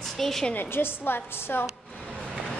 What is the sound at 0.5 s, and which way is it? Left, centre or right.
A woman's voice, left.